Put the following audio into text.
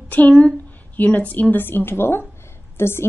10 units in this interval. This